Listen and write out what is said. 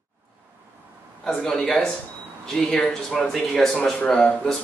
How's it going, you guys? G here. Just want to thank you guys so much for listening.